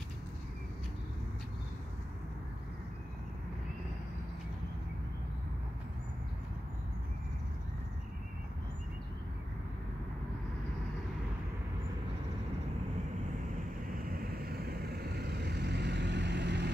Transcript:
(no speech)